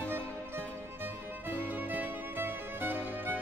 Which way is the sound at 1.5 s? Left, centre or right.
Right.